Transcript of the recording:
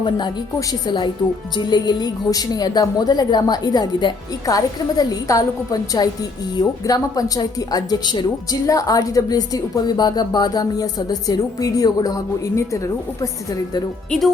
ವನ್ನಾಗಿ ಘೋಷಿಸಲಾಯಿತು. ಜಿಲ್ಲೆಯಲ್ಲಿ ಘೋಷಣೆಯಾದ ಮೊದಲ ಗ್ರಾಮ ಇದಾಗಿದೆ. ಈ ಕಾರ್ಯಕ್ರಮದಲ್ಲಿ ತಾಲೂಕು ಪಂಚಾಯಿತಿ ಇಒ, ಗ್ರಾಮ ಪಂಚಾಯಿತಿ ಅಧ್ಯಕ್ಷರು, ಜಿಲ್ಲಾ ಆರ್ಡಿಡಬ್ಲ್ಯೂಎಸ್ಡಿ ಉಪವಿಭಾಗ ಬಾದಾಮಿಯ ಸದಸ್ಯರು, ಪಿಡಿಒಗಳು ಹಾಗೂ ಇನ್ನಿತರರು ಉಪಸ್ಥಿತರಿದ್ದರು. ಇದು.